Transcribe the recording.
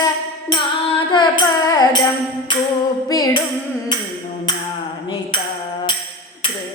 നാഥപദം കൂപ്പിടുന്നു ഞാനിതാ.